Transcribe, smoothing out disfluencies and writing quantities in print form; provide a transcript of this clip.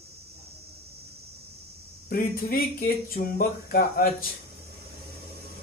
पृथ्वी के चुंबक का अक्ष।